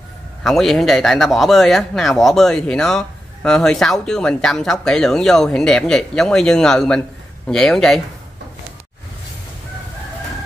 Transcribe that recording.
Không có gì hết chị, tại người ta bỏ bơi á, nào bỏ bơi thì nó hơi xấu chứ mình chăm sóc kỹ lưỡng vô thì nó đẹp vậy, giống như ngừ mình vậy không chị.